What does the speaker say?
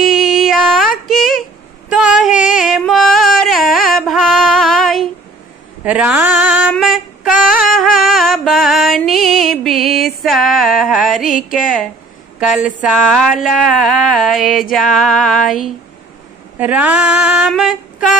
की तोहे मोर भाई। राम कहा बनी बिसहरि के कल साल जाई। राम।